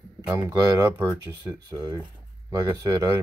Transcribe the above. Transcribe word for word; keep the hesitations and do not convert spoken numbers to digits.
I'm glad I purchased it. So, like I said, I